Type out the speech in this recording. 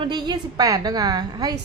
วันที่ 28 นะคะให้